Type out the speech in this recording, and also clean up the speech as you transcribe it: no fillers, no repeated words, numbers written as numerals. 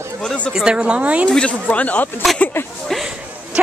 What is the Is there a line? Do we just run up? And